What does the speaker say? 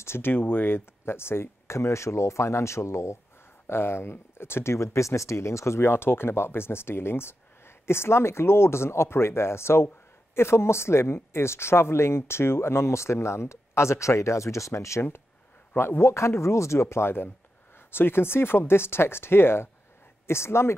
To do with, let's say, commercial law, financial law, to do with business dealings, because we are talking about business dealings. Islamic law doesn't operate there. So if a Muslim is traveling to a non-Muslim land as a trader, as we just mentioned, right, what kind of rules do apply then? So you can see from this text here, Islamic